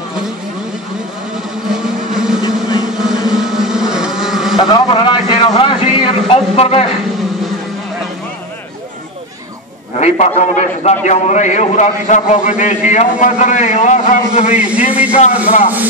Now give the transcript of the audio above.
Dat is allemaal gelijk en dan zijn ze hier onderweg. Wie pakt al de beste start? Jan de Ree, heel goed uit die zakblok. Het is Jan de Ree, Lars de Vries, Jimmy Tuinstra.